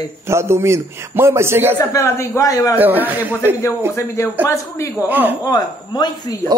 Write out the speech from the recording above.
Tá dormindo. Mãe, mas chega... Essa peladinha igual eu, você me deu, faz comigo, ó, mãe e filha.